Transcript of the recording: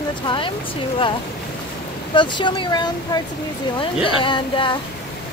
The time to both show me around parts of New Zealand and